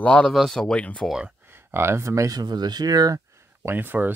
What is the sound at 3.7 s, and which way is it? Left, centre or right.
Speech, right.